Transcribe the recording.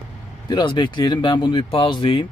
Biraz bekleyelim. Ben bunu bir pause'layayım.